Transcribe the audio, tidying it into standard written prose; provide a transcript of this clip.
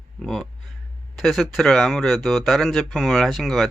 뭐 테스트를 아무래도 다른 제품을 하신 것.